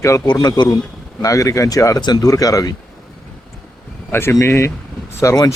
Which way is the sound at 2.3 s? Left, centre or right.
Left.